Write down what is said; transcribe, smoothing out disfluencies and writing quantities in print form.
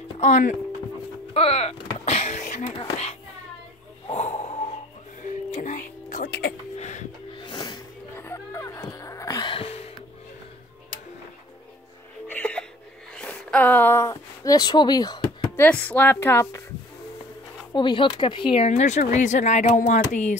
On, can I click it? This laptop will be hooked up here, and there's a reason I don't want these.